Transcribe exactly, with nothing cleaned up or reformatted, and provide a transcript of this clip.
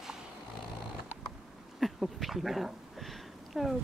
Oh, Peanut. Oh,